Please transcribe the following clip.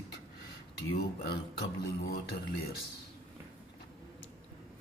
Tube and coupling water layers.